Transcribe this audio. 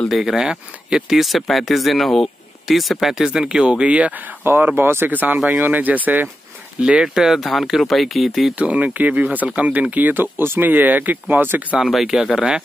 देख रहे हैं, ये 30 से 35 दिन की हो गई है। और बहुत से किसान भाइयों ने जैसे लेट धान की रोपाई की थी तो उनकी भी फसल कम दिन की है, तो उसमें यह है कि बहुत से किसान भाई क्या कर रहे हैं।